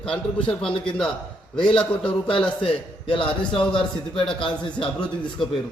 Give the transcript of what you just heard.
Contribution fund కింద వేల కోట్ల రూపాయలు వస్తే ఇలా హరీష్ రావు గారు సిద్దిపేట కాన్స్టిట్యున్సీ అభివృద్ధిని తీసుకుపోయారు.